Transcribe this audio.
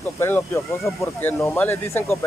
Cooperen los piojosos porque nomás les dicen cooperar.